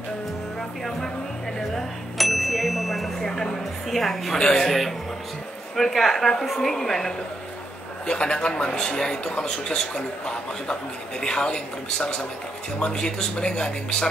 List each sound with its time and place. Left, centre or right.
0.6 s speech: centre
2.1 s speech: centre
3.2 s a woman's voice: centre
4.4 s speech: centre
4.6 s a woman's voice: centre
8.1 s speech: left